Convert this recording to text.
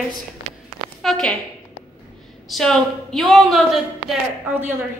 Okay. So you all know that all the other